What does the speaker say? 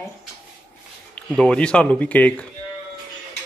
दो जी सानू भी केक।